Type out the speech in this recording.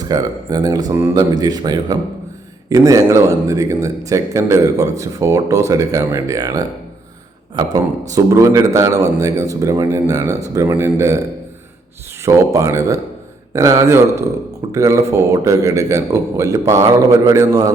നമസ്കാരം, ഞാൻ നിങ്ങളുടെ സ്വന്തം വിജീഷ് മയൂഖം. ഇന്ന് ഞങ്ങൾ വന്നിരിക്കുന്നത് ചെക്കന്റെ ഒരു കുറച്ച് ഫോട്ടോസ് എടുക്കാൻ വേണ്ടിയാണ്. അപ്പം സുബ്രുവിന്റെ അടുത്താണ് വന്നേക്കുന്നത്. സുബ്രഹ്മണ്യനാണ്, സുബ്രഹ്മണ്യന്റെ ഷോപ്പാണിത്. ഞാൻ ആദ്യം ഓർത്തു കുട്ടികളുടെ ഫോട്ടോ ഒക്കെ എടുക്കാൻ വലിയ പാടുള്ള പരിപാടിയൊന്നും.